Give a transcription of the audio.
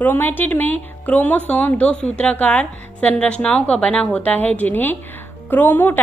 chromatid में chromosome दो सूत्राकार संरचनाओं का बना होता है जिन्हें